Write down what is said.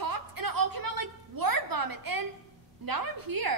Talked, and it all came out like word vomit, and now I'm here.